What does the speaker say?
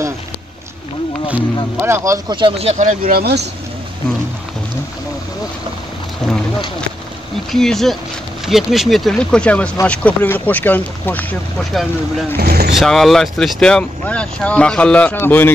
Mana hozir ko'chamizga qarab yuramiz. 270 metrlik ko'chamiz, mana shu ko'prikni qo'shganimiz bilan. Shag'allashtirishda ham mahalla bo'yniga.